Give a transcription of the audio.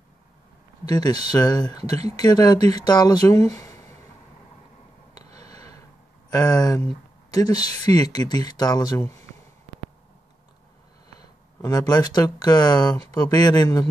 Dit is 3 keer de digitale zoom. En dit is 4 keer digitale zoom. En hij blijft ook proberen in het